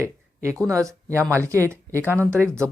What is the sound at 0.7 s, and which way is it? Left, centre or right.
Speech, right.